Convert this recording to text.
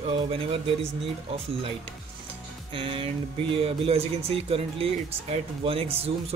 whenever there is need of light. And below, as you can see, currently it's at 1x zoom. So